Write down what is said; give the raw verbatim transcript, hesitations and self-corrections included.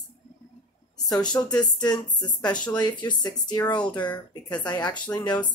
Social distance, especially if you're sixty or older, because I actually know